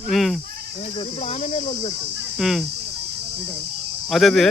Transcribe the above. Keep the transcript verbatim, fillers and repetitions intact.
ఉమ్, ఇప్పుడు ఆమెనే లొల్లి పెడుతుంది. ఉమ్. అదే అదే.